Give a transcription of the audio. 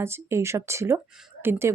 এইসব ছিল, কিন্তু।